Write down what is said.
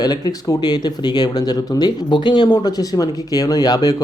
Electric scooty అయితే ఫ్రీగా ఇవ్వడం జరుగుతుంది. బుకింగ్ అమౌంట్ వచ్చేసి మనకి కేవలం 51